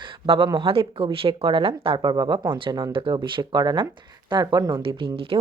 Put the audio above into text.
বাবা মহাদেবকে অভিষেক করালাম, তারপর বাবা পঞ্চানন্দকে অভিষেক করালাম, তারপর নন্দী ভৃঙ্গিকে।